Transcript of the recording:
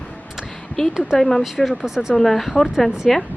I tutaj mam świeżo posadzone hortensje.